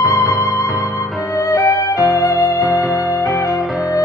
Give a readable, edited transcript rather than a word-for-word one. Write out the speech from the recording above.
(no speech)